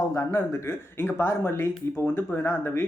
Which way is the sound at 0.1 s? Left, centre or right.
Left.